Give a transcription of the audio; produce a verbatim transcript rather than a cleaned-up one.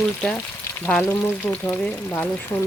চুলটা ভালো মজবুত হবে, ভালো সুন্দর।